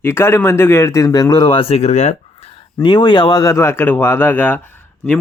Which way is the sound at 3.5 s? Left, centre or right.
Left.